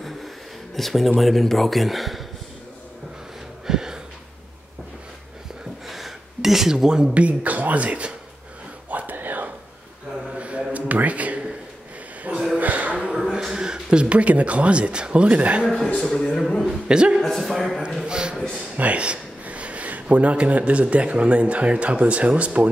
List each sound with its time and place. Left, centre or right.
0.7 s speech: centre
3.6 s a sound: centre
5.9 s gasp: centre
7.2 s speech: right
8.9 s whispering: right
10.3 s a sound: right
12.5 s a sound: right
12.9 s a sound: centre
13.2 s speech: centre; by 15.6 s right
16.0 s speech: centre
16.6 s a man's voice: centre
17.2 s speech: centre
18.0 s a man's voice: centre